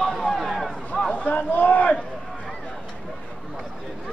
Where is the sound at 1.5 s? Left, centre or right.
Left.